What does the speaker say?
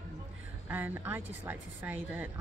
And I just like to say that